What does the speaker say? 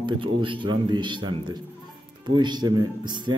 Muhabbeti oluşturan bir işlemdir. Bu işlemi isteyen